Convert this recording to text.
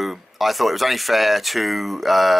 I thought it was only fair to